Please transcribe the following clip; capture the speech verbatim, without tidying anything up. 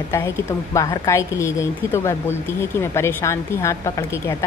कहता है कि तुम बाहर काय के लिए गई थी, तो वह बोलती है कि मैं परेशान थी। हाथ पकड़ के कहता।